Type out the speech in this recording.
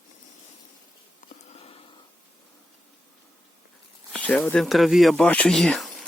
Ще один в траві я бачу є.